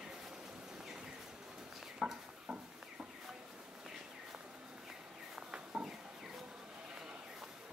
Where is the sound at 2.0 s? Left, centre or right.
Centre.